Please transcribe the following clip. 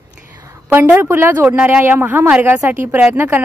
पंढरपूरला जोडणाऱ्या या महामार्गासाठी प्रयत्न करणार.